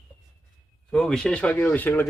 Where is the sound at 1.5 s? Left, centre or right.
Left.